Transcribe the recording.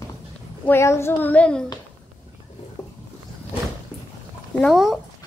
Wait, I'm zooming in. No.